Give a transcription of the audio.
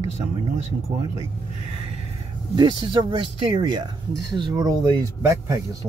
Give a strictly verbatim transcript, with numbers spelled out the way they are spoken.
Somewhere nice and quietly. This is a rest area. This is what all these backpackers